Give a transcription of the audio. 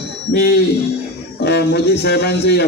मी मोदी साहेबांचे.